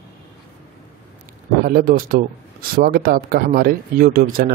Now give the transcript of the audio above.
Hello दोस्तों, स्वागत है आपका हमारे YouTube channel.